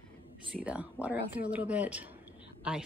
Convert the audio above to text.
See the water out there a little bit. I